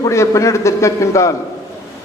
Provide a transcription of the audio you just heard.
கூடிய பெண்ணிடத்தில் கேட்கின்றாள்.